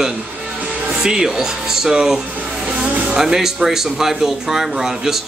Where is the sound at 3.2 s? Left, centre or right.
Centre.